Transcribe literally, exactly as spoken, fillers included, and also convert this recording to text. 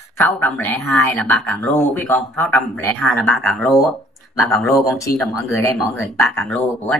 sáu trăm lẻ hai là ba càng lô quý con, sáu trăm lẻ hai là ba càng lô, ba càng lô con xin cho mọi người đây, mọi người ba càng lô của.